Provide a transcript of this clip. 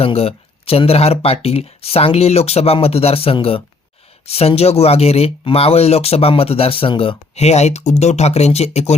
चंद्रहार पाटील, सांगली लोकसभा मतदारसंघ. संजोग वाघेरे, मावळ लोकसभा मतदारसंघ. हे आहेत उद्धव ठाकरेंचे.